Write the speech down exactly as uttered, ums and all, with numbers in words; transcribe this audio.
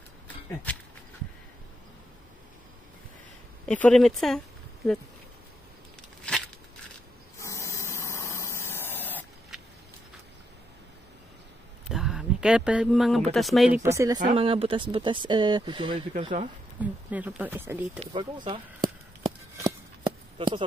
Il faut remettre ça. Look. Dami. Kaya pa mga butas, mahilig po sila sa mga butas-butas. Uh, meron pang isa dito. C'est pas con ça. De toute façon, ça.